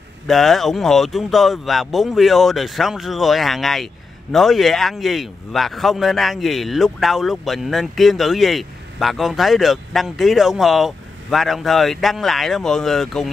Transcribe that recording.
Để ủng hộ chúng tôi và 4 video đời sống sức khỏe hàng ngày, nói về ăn gì và không nên ăn gì, lúc đau lúc bệnh nên kiêng cữ gì, bà con thấy được đăng ký để ủng hộ và đồng thời đăng lại đó mọi người cùng.